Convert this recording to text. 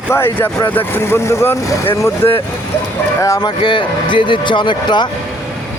এই যে আপনারা দেখছেন বন্ধুগণ, এর মধ্যে আমাকে দিয়ে দিচ্ছে অনেকটা।